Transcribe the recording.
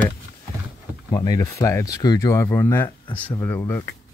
Might need a flathead screwdriver on that. Let's have a little look.